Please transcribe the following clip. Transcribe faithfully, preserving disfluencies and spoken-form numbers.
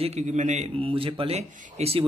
क्योंकि मैंने मुझे पहले ए सी।